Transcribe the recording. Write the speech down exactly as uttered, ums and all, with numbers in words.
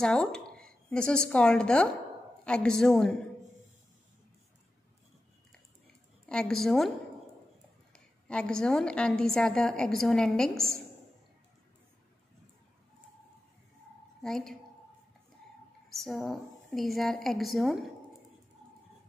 Out. This is called the axon. Axon, axon, and these are the axon endings, right? So these are axon.